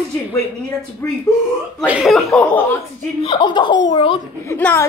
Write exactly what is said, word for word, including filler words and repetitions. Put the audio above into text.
Oxygen. Wait, we need that to breathe. Like all the oxygen of the whole world. Nah.